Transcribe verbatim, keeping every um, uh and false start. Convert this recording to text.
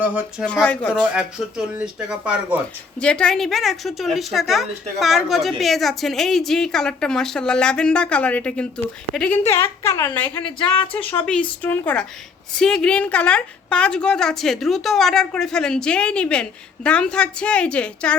হচ্ছে মাত্র একশো চল্লিশ টাকা পার গজ। যেটাই নেবেন একশো চল্লিশ টাকা পার গজে পেয়ে যাচ্ছেন। এই যে কালারটা মাশাআল্লাহ, ল্যাভেন্ডার কালার, এটা কিন্তু এটা কিন্তু এক কালার না, এখানে যা আছে সবই স্টোন করা। Sea green colour, পাঁচ গজ আছে, দ্রুত অর্ডার করে ফেলেন যেই নেবেন। দাম থাকছে এই যে চার।